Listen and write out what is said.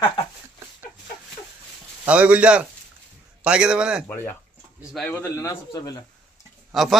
हाँ भाई गुलजार, पाए कैसे बने? बढ़िया। इस भाई को तो लेना सबसे पहले।